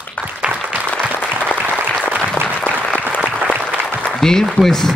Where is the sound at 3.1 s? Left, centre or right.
Left.